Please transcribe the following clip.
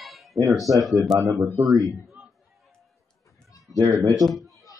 Intercepted by number 3, Jared Mitchell.